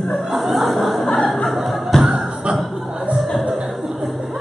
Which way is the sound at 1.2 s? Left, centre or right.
Centre.